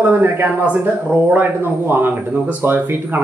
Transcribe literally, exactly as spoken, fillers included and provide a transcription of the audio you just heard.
അതുപോലെ തന്നെ ക്യാൻവാസിന്റെ റോളായിട്ട് നമുക്ക് വാങ്ങാൻ കിട്ടും. നമുക്ക് സ്ക്വയർ ഫീറ്റ്.